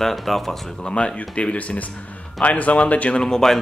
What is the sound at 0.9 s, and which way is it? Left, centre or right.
Speech, left.